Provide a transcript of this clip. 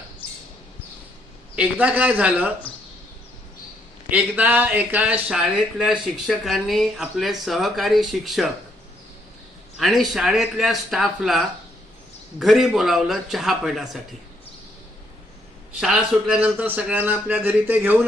एकदा काय झालं, एकदा एका शाळेतल्या शिक्षकांनी आपले सहकारी शिक्षक आणि शाळेतल्या स्टाफला घरी बोलावलं चहा पिण्यासाठी. शाळा सुटल्यानंतर सगळ्यांना आपल्या घरी ते घेऊन.